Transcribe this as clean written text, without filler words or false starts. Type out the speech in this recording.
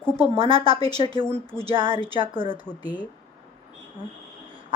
खूप मनात अपेक्षा ठेवून पूजा अर्चा करत होते.